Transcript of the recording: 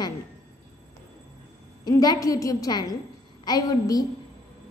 In that YouTube channel, I would be